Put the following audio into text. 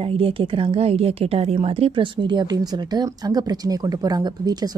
Idea கேட்குறாங்க. Idea கேட்டால் அதே மாதிரி ப்ரெஸ் மீடியா அப்படின்னு சொல்லிட்டு அங்கே பிரச்சனையை கொண்டு போகிறாங்க. இப்போ வீட்டில்.